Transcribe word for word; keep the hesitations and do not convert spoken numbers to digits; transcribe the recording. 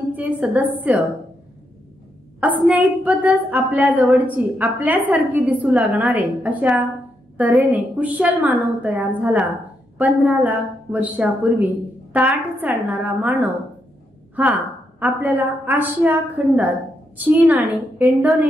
चे सदस्य असण्याइतपतच आपल्या जवळची आपल्यासारखी दिसू लागणारे अशा तऱ्हेने कुशल मानव तयार झाला. पंधरा लाख वर्षापूर्वी ताठ चालणारा मानव हा आपल्याला आशिया खंडात चीन आणि इंडोनेशिया.